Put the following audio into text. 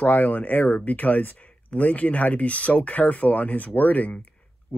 Trial and error, because Lincoln had to be so careful on his wording.